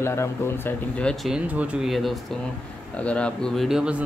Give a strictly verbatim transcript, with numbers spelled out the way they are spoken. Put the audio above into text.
Alarm tone setting जो है change हो चुकी है दोस्तों। अगर आपको वीडियो पसंद।